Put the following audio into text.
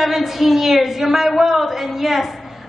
17 years, you're my world, and yes,